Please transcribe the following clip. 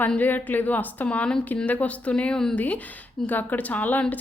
పనిచేయట్లేదు, అస్తమానం కిందకు వస్తూనే ఉంది. ఇంకా అక్కడ చాలా అంటే.